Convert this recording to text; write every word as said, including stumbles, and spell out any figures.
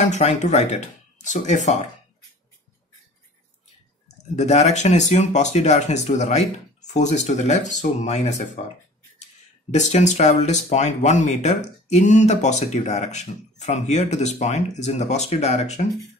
I'm trying to write it. So F R. The direction assumed, positive direction is to the right, force is to the left, so minus F R. Distance traveled is zero point one meter in the positive direction. From here to this point is in the positive direction.